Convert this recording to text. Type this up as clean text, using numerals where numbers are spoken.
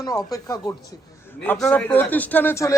অপেক্ষা করছি। আপনারা প্রতিষ্ঠানে চলে।